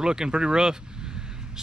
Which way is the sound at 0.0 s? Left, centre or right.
Right.